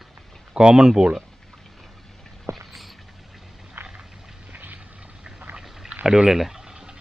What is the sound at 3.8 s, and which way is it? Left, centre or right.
Vehicle, right.